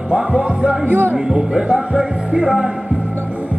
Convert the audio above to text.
По минут этажей спираль.